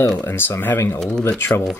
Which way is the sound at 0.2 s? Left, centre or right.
Left.